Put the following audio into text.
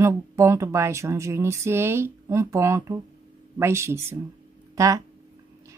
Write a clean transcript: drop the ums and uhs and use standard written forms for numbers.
No ponto baixo onde eu iniciei, um ponto baixíssimo, tá?